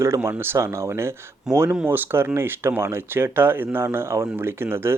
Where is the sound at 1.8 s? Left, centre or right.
Right.